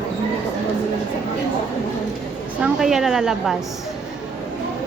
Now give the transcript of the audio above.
Saan kaya lalabas?